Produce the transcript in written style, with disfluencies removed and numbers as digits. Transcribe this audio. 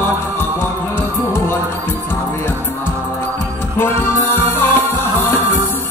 อาวรเธอควรถึงสาวเวียงมา คนงามกองทหารหนุ่ม